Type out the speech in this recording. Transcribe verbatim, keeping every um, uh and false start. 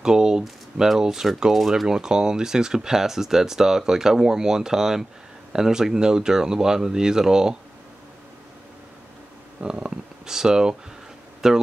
Gold medals or gold, whatever you want to call them. These things could pass as dead stock. Like, I wore them one time and there's like no dirt on the bottom of these at all. Um, so they're a